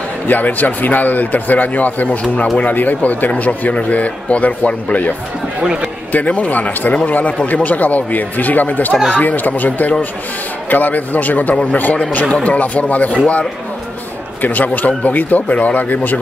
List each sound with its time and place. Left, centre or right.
0.3 s speech: left
5.6 s speech: right
6.1 s speech: left
14.4 s speech: left